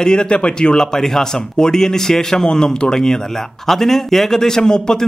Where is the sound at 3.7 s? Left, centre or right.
Centre.